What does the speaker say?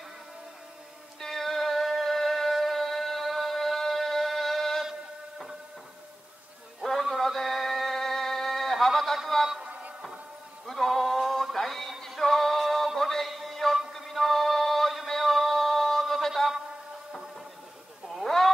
大空で羽ばたくは武道第一章5年4組の夢を乗せた。